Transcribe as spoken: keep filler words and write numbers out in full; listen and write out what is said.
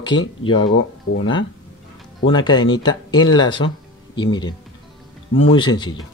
Aquí yo hago una, una cadenita, enlazo y miren, muy sencillo.